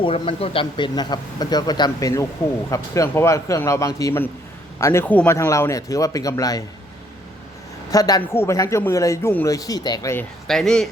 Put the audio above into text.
แล้วมันก็จำเป็นนะครับ มันก็จำเป็นลูกคู่ครับ เครื่องเพราะว่าเครื่องเราบางทีมัน อันนี้คู่มาทางเราเนี่ย ถือว่าเป็นกำไร ถ้าดันคู่ไปทางเจ้ามืออะไรยุ่งเลยขี้แตกเลย แต่นี่